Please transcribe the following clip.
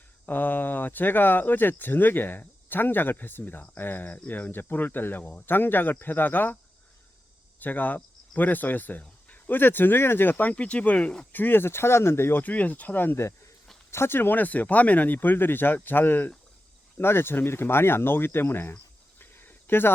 제가 어제 저녁에 장작을 팼습니다. 예, 이제 불을 떼려고 장작을 패다가 제가 벌에 쏘였어요. 어제 저녁에는 제가 땅빛집을 주위에서 찾았는데, 요 주위에서 찾았는데 찾지를 못했어요. 밤에는 이 벌들이 잘 낮에처럼 이렇게 많이 안 나오기 때문에. 그래서.